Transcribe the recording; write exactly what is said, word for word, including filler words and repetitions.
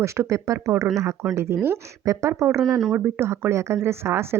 ಅಷ್ಟು ಪೆಪ್ಪರ್ ಪೌಡ್ರನ್ನ ಹಾಕ್ಕೊಂಡಿದ್ದೀನಿ. ಪೆಪ್ಪರ್ ಪೌಡ್ರನ್ನ ನೋಡಿಬಿಟ್ಟು ಹಾಕ್ಕೊಳ್ಳಿ, ಯಾಕಂದರೆ ಸಾಸ್.